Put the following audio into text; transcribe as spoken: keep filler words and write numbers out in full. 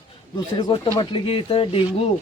दुसरी गोष्ट म्हटली की इथं डेंग्यू.